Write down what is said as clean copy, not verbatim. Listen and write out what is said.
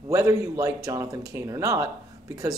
Whether you like Jonathan Cain or not, because